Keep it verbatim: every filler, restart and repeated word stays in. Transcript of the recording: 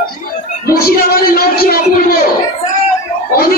মুর্শিদাবাদে লড়ছে অপূর্ব।